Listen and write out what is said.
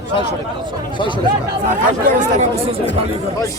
600 টাকা, 600 টাকা।